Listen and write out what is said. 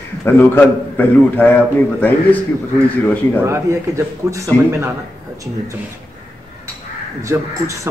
अनोखा पहलू उठाया आपने, बताएंगे इसके ऊपर थोड़ी सी रोशनी डालें। मुराद ये है कि जब कुछ समझ में ना आना, चीनी एक चम्मच, जब कुछ।